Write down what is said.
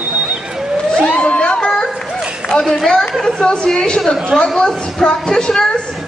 She is a member of the American Association of Drugless Practitioners.